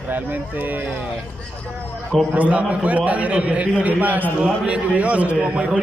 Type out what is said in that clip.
Realmente con programas como hábitos y estilos de vida saludables, centros de desarrollo.